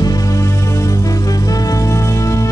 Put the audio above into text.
(no speech)